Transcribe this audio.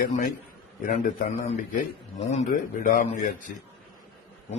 நேர்மை, 2 தன்னம்பிக்கை, 3 விடாமுயற்சி.